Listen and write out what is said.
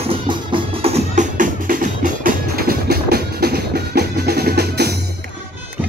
(no speech)